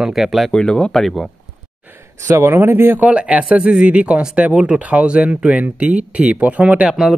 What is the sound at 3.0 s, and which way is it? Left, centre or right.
Speech, right.